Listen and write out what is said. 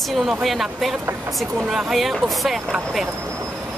Si l'on n'a rien à perdre, c'est qu'on n'a rien offert à perdre.